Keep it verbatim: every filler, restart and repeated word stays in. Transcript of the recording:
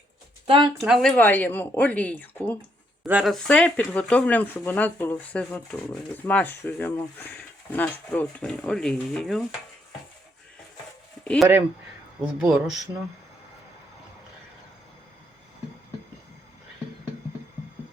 Так, наливаємо олійку. Зараз все підготовлюємо, щоб у нас було все готове. Змащуємо наш противень олією. І беремо в борошно.